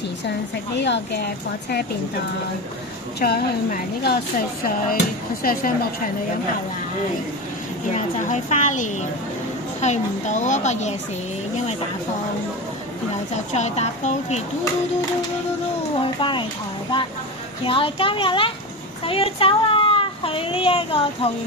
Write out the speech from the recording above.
池上食呢個嘅火車便當，再去埋呢個瑞穗，去瑞穗牧場度飲牛奶，然後就去花蓮，去唔到嗰個夜市，因為打風，然後就再搭高鐵，嘟嘟嘟嘟嘟嘟嘟去翻嚟台北，然後我哋今日咧就要走啦，去呢一個桃園。